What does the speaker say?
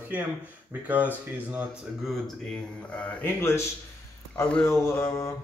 Him because he's not good in English. I will.